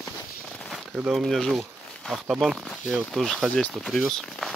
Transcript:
Когда у меня жил Ахтабан, я его тоже хозяйство привез.